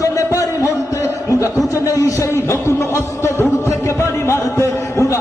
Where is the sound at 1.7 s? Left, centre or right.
Left.